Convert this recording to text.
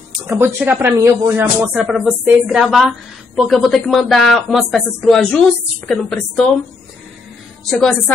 Acabou de chegar pra mim, eu vou já mostrar pra vocês, gravar, porque eu vou ter que mandar umas peças pro ajuste, porque não prestou. Chegou essa